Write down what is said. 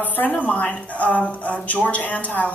A friend of mine, George Antile,